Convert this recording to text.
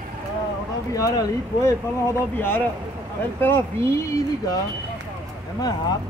A rodoviária ali, pô, fala na rodoviária, pede pra ela vir e ligar. É mais rápido.